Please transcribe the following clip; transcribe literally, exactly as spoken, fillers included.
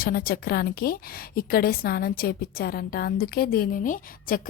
చక్రానికి ఇక్కడే స్నానం చేపించారంట. అందుకే దీనిని చక్ర.